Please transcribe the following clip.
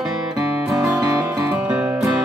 (no speech)